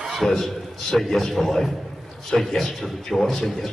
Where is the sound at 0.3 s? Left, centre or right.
Centre.